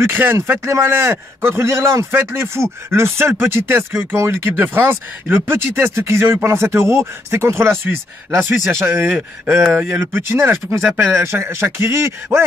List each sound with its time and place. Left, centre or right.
0.0 s a man's voice: right